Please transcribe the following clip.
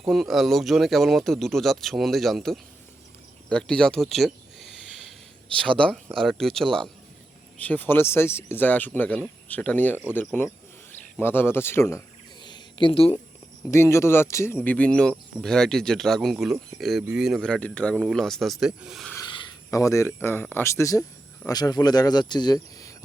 তখন লোকজনে কেবলমাত্র দুটো জাত সম্বন্ধে জানতো। একটি জাত হচ্ছে সাদা আর একটি হচ্ছে লাল। সে ফলের সাইজ যাই আসুক না কেন, সেটা নিয়ে ওদের কোনো মাথা ব্যথা ছিল না। কিন্তু দিন যত যাচ্ছে, বিভিন্ন ভ্যারাইটির যে ড্রাগনগুলো, বিভিন্ন ভ্যারাইটির ড্রাগনগুলো আস্তে আস্তে আমাদের আসতেছে। আসার ফলে দেখা যাচ্ছে যে।